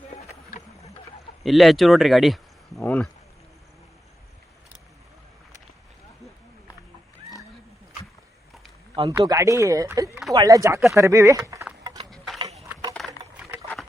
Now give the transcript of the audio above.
ಇಲ್ಲೇ ಹೆಚ್ಚು ನೋಡ್ರಿ ಗಾಡಿ. ಅವನು ಅಂತೂ ಗಾಡಿ ಒಳ್ಳೆ ಜಾಗ ತರಬೀವಿ.